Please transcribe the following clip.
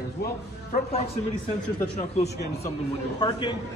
As well. Front proximity sensors let you know how close you're getting to something when you're parking.